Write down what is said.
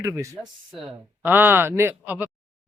Rupees. Yes. हाँ, अब।